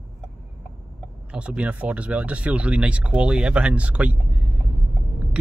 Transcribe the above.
Also being a Ford as well, it just feels really nice quality. Everything's quite